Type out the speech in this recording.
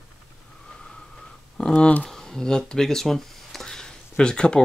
Is that the biggest one? There's a couple